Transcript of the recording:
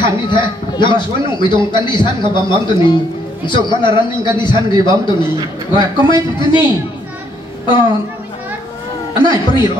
Khan ni the, nang suan nuhmei tuang condition khou bam bam tu ni. Nchumh mana running condition ki bam tu ni. Gay, kamei tu the ni. Anai pari ro.